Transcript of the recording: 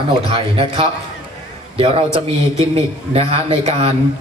โนไทยนะครับ เดี๋ยวเราจะมีกิมมิคนะฮะในการ